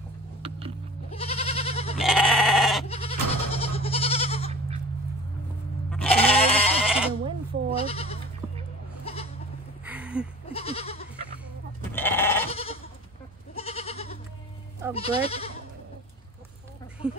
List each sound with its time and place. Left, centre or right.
1.1 s goat: centre
2.0 s goat: centre
2.9 s goat: centre
5.9 s goat: centre
7.7 s goat: centre
9.8 s a sound: centre
10.5 s goat: centre
11.9 s goat: centre
12.4 s goat: centre
17.0 s a sound: centre